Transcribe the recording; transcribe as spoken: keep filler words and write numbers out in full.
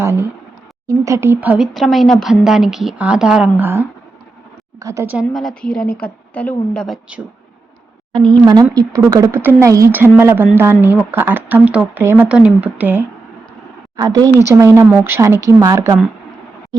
ఇంతటి పవిత్రమైన బంధానికి ఆధారంగా గత జన్మల తీరని కథలు ఉండవచ్చు. కానీ మనం ఇప్పుడు గడుపుతున్న ఈ జన్మల బంధాన్ని ఒక అర్థంతో, ప్రేమతో నింపితే అదే నిజమైన మోక్షానికి మార్గం.